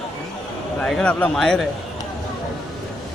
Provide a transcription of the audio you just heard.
रायगड आपला माहेर आहे.